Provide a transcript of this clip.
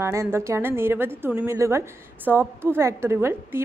എന്തൊക്കെയാണ്? നിരവധി തുണിമില്ലുകൾ, സോപ്പ് ഫാക്ടറികൾ, തീ.